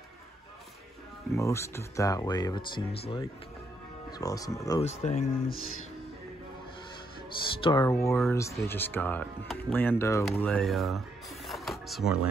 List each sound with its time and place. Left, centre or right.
1.3 s speech: centre
4.8 s speech: left
7.6 s speech: centre
11.4 s music: centre